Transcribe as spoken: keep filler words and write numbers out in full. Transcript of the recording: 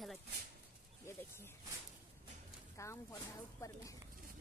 झलक। ये देखिए काम हो रहा है ऊपर में।